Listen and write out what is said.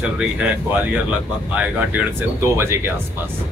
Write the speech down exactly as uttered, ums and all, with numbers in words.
चल रही है। ग्वालियर लगभग आएगा डेढ़ से दो बजे के आसपास।